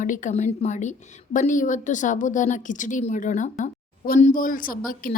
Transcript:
ಮಾಡಿ, ಕಮೆಂಟ್ ಮಾಡಿ. ಬನ್ನಿ, ಇವತ್ತು ಸಾಬುದಾನ ಕಿಚಡಿ ಮಾಡೋಣ. ಒಂದು ಬೌಲ್ ಸಬ್ಬಕ್ಕಿನ.